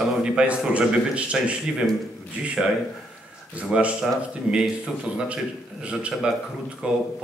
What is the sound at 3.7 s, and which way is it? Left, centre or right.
Speech, centre.